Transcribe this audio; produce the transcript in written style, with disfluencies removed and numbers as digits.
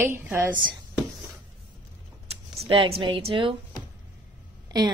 Because this bag's made too.